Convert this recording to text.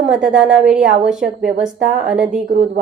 मतदानावेळी आवश्यक व्यवस्था, अनधिकृत.